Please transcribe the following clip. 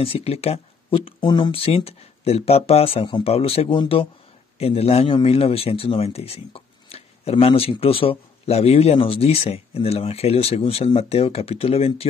Encíclica Ut Unum Sint del Papa San Juan Pablo II en el año 1995. Hermanos, incluso la Biblia nos dice en el Evangelio según San Mateo capítulo 28,